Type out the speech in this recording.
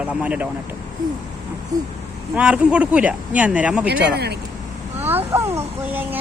അമ്മേന്റെ ഡോണട്ട്. അമ്മ ആർക്കും കൊടുക്കൂല. ഞാൻ തരാം, അമ്മ പിച്ചോളാം. ആർക്കും കൊടുക്കൂല.